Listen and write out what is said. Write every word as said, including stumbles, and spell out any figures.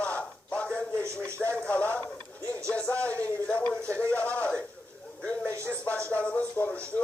Bakın geçmişten kalan bir cezaevini bile bu ülkede yapamadık. Dün meclis başkanımız konuştu.